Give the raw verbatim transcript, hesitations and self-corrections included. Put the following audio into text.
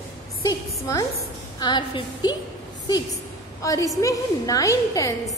Six ones are fifty six और इसमें है नाइन टेंस।